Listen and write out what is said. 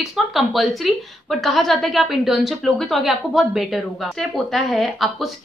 It's not compulsory, but कहा जाता है कि आप इंटर्नशिप लोगे तो आगे आपको बहुत बेटर होगा। स्टेप होता है आपको।